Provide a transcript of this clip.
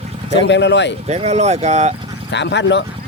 ส่งแผงละ 100 แผงละ 100 ก็ 3,000 เนาะ